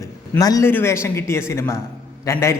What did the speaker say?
നല്ലൊരു വേഷം കിട്ടിയ സിനിമ.